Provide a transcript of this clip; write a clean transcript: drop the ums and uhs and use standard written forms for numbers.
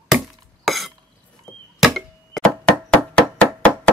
(no speech)